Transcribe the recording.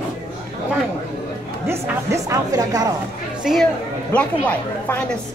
Finally, this outfit I got on. See here? Black and white. Find this.